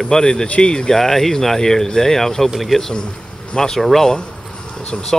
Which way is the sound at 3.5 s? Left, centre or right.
Left.